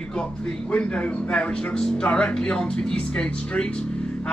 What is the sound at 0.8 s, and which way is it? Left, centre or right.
Speech, left.